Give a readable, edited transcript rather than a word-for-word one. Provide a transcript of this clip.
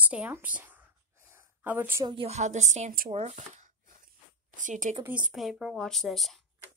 Stamps. I would show you how the stamps work. So you take a piece of paper, watch this.